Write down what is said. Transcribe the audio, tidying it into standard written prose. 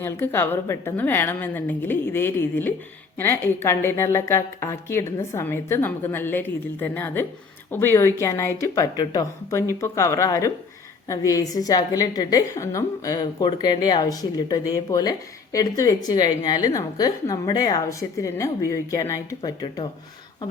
നിങ്ങൾക്ക് കവർ പെട്ടെന്ന് വേണമെന്നുണ്ടെങ്കിൽ ഇതേ രീതിയിൽ ഇങ്ങനെ ഈ കണ്ടെയ്നറിലൊക്കെ ആക്കിയിടുന്ന സമയത്ത് നമുക്ക് നല്ല രീതിയിൽ തന്നെ അത് ഉപയോഗിക്കാനായിട്ട് പറ്റും കേട്ടോ. അപ്പോൾ ഇനിയിപ്പോൾ കവർ ആരും വേസ്റ്റ് ചാക്കിലിട്ടിട്ട് ഒന്നും കൊടുക്കേണ്ട ആവശ്യമില്ല കേട്ടോ. ഇതേപോലെ എടുത്തു വെച്ച് കഴിഞ്ഞാൽ നമുക്ക് നമ്മുടെ ആവശ്യത്തിന് തന്നെ ഉപയോഗിക്കാനായിട്ട് പറ്റും കേട്ടോ.